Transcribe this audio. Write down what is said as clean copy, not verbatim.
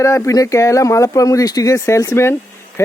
പിന്നെ കേരള മലപ്പുറം ഡിস্ট্রিক্টের সেলসম্যান।